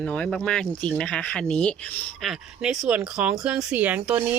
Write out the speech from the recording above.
น้อยมากๆจริงๆนะคะคันนี้ อ่ะในส่วนของเครื่องเสียงตัวนี้